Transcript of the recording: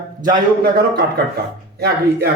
যাই হোক না কেন, কাট কাট কাট, একই।